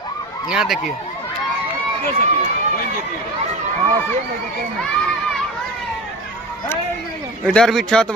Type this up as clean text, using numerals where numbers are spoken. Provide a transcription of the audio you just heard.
यहाँ देखिए, इधर भी छत।